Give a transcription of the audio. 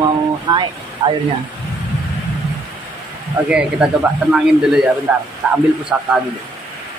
Mau naik airnya. Oke, kita coba tenangin dulu ya, bentar. Tak ambil pusaka dulu.